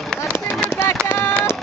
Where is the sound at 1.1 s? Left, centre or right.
Left.